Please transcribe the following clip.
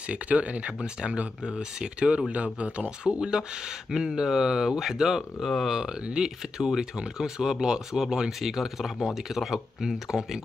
Secteur، يعني نحبوا نستعملوه بال secteur ولا ب transfo ولا من وحده اللي فتو وريتهم لكم، سواء ب l'allume-cigare كي تروح bandit، كي تروحوا camping.